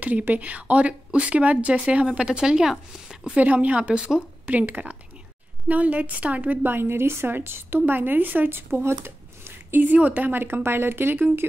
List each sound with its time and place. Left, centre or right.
0.3 s speech: right; by 3.2 s centre
3.3 s speech: right
4.5 s a woman's voice: right